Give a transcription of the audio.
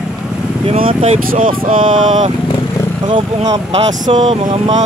Yung mga types of mga baso, mga mug.